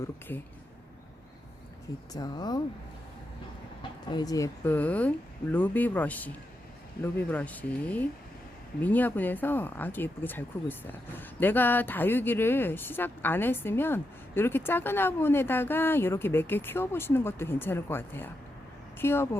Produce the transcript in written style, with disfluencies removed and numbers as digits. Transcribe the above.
이렇게 있죠. 자, 이제 예쁜 루비 브러쉬 미니 화분에서 아주 예쁘게 잘 크고 있어요. 내가 다육이를 시작 안 했으면 이렇게 작은 화분에다가 이렇게 몇 개 키워보시는 것도 괜찮을 것 같아요.